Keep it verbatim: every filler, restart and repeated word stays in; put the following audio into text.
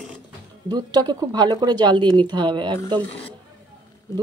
দুধটাকে খুব ভালো করে জাল দিয়ে নিতে হবে একদম।